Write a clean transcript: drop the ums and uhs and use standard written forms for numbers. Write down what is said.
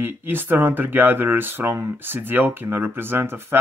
The Eastern hunter-gatherers from Sidelkino represent a